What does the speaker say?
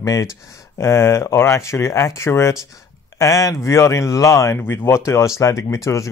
Made are actually accurate, and we are in line with what the Icelandic Meteorological.